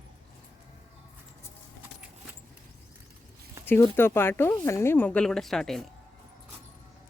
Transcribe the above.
చిగురుతో పాటు అన్నీ మొగ్గలు కూడా స్టార్ట్ అయినాయి.